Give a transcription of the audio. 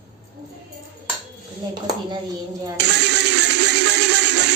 పిల్ల ఎక్కువ తినది, ఏం చేయాలి?